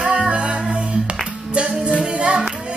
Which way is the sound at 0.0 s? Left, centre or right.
Right.